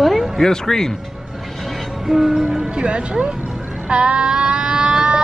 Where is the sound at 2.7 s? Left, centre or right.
Right.